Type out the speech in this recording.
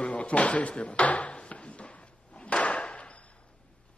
を調整しています。